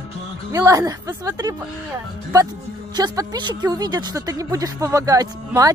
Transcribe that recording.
Милана, посмотри. Сейчас подписчики увидят, что ты не будешь помогать. Мать.